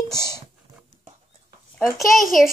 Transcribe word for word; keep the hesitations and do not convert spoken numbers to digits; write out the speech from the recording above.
Okay, here.